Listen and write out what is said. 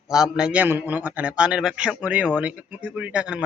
লাভ নাই এমন কোনো কথা নেই। পানের ব্যবসা করে অনেকে কোটি কোটি টাকার।